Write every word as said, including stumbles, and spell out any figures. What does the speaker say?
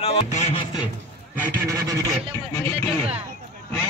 बाएं हाथ से right hand over the wicket Manjeet के लिए।